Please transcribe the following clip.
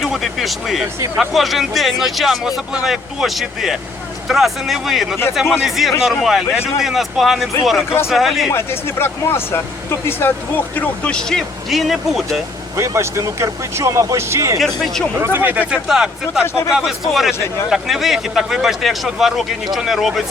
Люди пішли. А кожен день ночами, особливо як дощ іде, траси не видно. Та це в мене зір нормальний, а людина з поганим Ви зором. То прекрасно взагалі, розумієте, якщо брак маса, то після двох-трьох дощів її не буде. Вибачте, ну кирпичом або ще. Кирпичом, ну давайте Розумієте, це так, ну це ж не поки ви виход з створите. положення. Так не вихід, так вибачте, якщо 2 роки нічого не робиться.